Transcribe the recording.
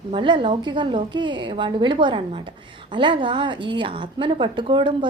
మళ్ళీ లౌకికంలోకి వాళ్ళు వెళ్ళిపోరనమాట. అలాగా ఈ ఆత్మను పట్టుకోవడం.